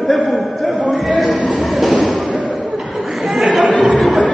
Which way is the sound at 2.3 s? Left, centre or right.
Right.